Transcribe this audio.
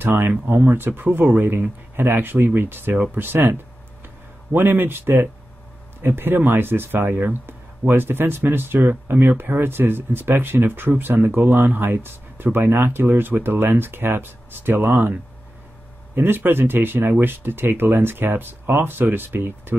Time, Olmert's approval rating had actually reached 0%. One image that epitomized this failure was Defense Minister Amir Peretz's inspection of troops on the Golan Heights through binoculars with the lens caps still on. In this presentation, I wish to take the lens caps off, so to speak, to